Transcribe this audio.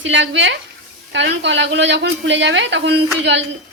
লাগবে, কারণ কলাগুলো যখন ফুলে যাবে তখন একটু জল।